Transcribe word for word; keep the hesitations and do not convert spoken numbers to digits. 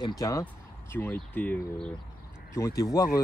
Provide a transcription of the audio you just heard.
M K un qui ont été, euh, qui ont été voir.